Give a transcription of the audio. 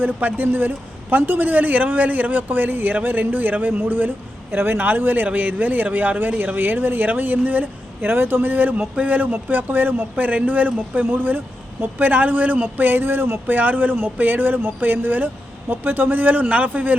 18,000, 19,000, 20,000, 21,000, 22, 23,000, 24,000, 25,000, 26,000, 27,000, 28,000, 29,000, 30,000, 31,000, 32,000, 33,000, 34,000, 35,000, 36,000, 37,000, 38,000, 39,000, 40,000.